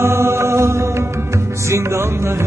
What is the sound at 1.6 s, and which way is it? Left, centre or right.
Chant, right.